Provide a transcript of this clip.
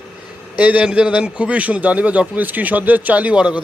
এই দেখেন ডিজাইন দেখেন, খুবই সুন্দর। জানিবে ঝটপট স্ক্রিনশট দিয়ে চাইলেই অর্ডার করতে।